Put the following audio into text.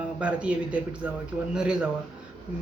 भारतीय विद्यापीठ जावा किंवा नरे जावा.